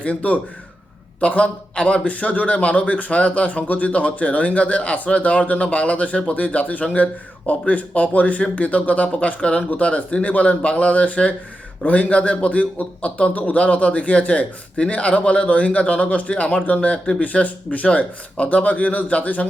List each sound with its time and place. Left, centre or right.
0.0 s a man's voice: left